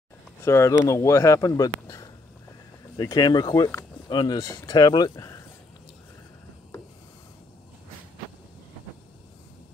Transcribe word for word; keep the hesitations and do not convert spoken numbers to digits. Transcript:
Sorry, I don't know what happened, but the camera quit on this tablet.